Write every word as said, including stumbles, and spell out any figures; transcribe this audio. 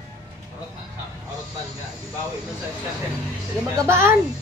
Horot man, horot man nga gibawi man sa scatter. Gabagabaan.